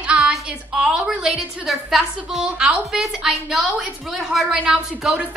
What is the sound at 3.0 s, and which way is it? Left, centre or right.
A woman's voice, centre.